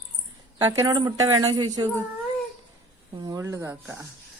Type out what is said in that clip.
കാക്കനോട് മുട്ട വേണോ ചോദിച്ചു നോക്ക്. മുകളില് കാക്ക.